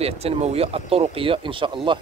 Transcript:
التنموية الطرقيه ان شاء الله.